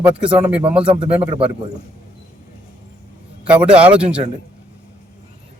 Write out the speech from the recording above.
బతికిస్తా, మీరు మమ్మల్ని చంపితే మేము ఇక్కడ పారిపోయాం. కాబట్టి ఆలోచించండి.